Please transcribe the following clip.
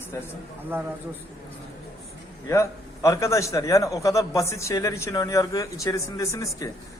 İstersin? Allah razı olsun. Ya arkadaşlar, yani o kadar basit şeyler için önyargı içerisindesiniz ki.